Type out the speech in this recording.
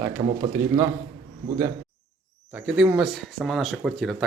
Так, кому потрібно буде. Так, і дивимось сама наша квартира. Так.